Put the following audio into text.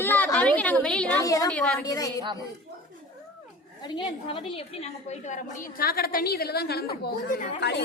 எல்லா தேவைக்கும் நாங்க வெளியில தான் போக வேண்டியதா இருக்கு. அப்படிங்கிற இந்த சவதியில எப்படி நாங்க போயிட்டு வர முடியும்? சாக்கடை தண்ணி இதுல தான் கலந்து போகுது.